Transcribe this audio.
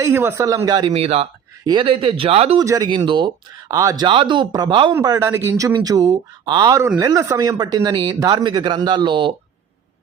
వసల్లం గారి మీద ఏదైతే జాదూ జరిగిందో ఆ జాదూ ప్రభావం పడడానికి ఇంచుమించు 6 నెలల సమయం పట్టిందని ధార్మిక గ్రంథాల్లో.